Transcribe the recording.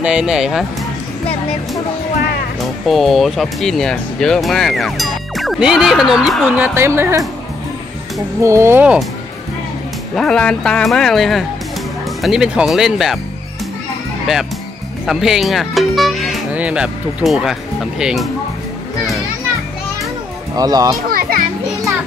ไหนคะ แบบในครัว โอ้โห Shopkins เนี่ยเยอะมากอ่ะ นี่ขนมญี่ปุ่นเนี่ยเต็มเลยฮะ โอ้โห ลาลานตามากเลยฮะ อันนี้เป็นของเล่นแบบ สำเพ็งอ่ะ อันนี้แบบถูกๆอ่ะสำเพ็ง หลับแล้วหนู อ๋อเหรอ หัวสามทีหลับ